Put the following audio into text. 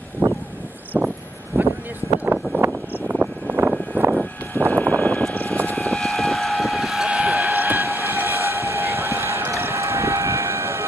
নিয়ে এসছো তো?